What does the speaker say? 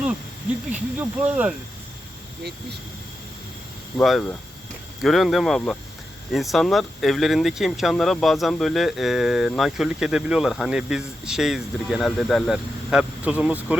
70 milyon para verdi. 70 Vay be. Görüyorsun değil mi abla? İnsanlar evlerindeki imkanlara bazen böyle nankörlük edebiliyorlar. Hani biz şeyizdir genelde derler. Hep tuzumuz kuru.